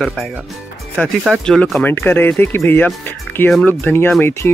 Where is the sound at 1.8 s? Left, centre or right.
Left.